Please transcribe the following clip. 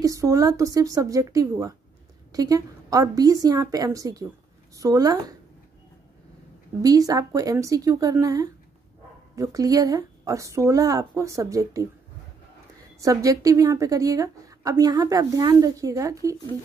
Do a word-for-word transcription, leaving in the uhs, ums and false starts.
कि सोलह तो सिर्फ सब्जेक्टिव हुआ, ठीक है, और बीस यहाँ पे M C Q, सोलह बीस आपको M C Q करना है जो क्लियर है, और सोलह आपको सब्जेक्टिव, सब्जेक्टिव यहाँ पे करिएगा। अब यहाँ पे आप ध्यान रखिएगा कि।